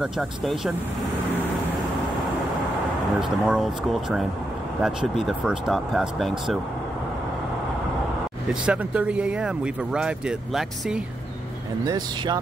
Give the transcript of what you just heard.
Chatuchak Station. There's the more old school train. That should be the first stop past Bang Sue. It's 7:30 a.m. We've arrived at Laksi, and this shop